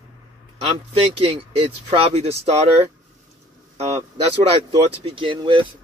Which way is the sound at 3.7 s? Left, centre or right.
Right.